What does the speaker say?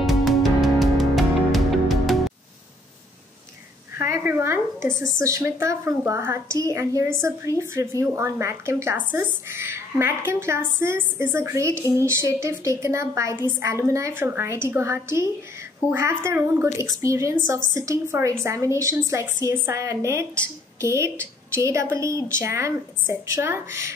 Hi everyone, this is Sushmita from Guwahati and here is a brief review on MadChem classes. MadChem classes is a great initiative taken up by these alumni from IIT Guwahati who have their own good experience of sitting for examinations like CSIR NET, GATE, JEE, JAM, etc.